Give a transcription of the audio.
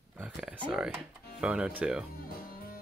Okay, sorry. Phono 2.